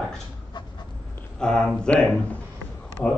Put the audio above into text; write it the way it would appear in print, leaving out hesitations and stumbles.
Act. And then